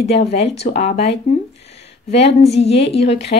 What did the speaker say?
Der Welt zu arbeiten? Werden Sie je Ihre